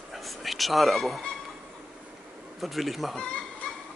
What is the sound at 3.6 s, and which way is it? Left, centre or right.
Fowl, centre.